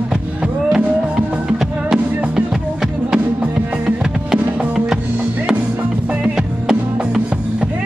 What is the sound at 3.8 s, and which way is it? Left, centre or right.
Music, centre.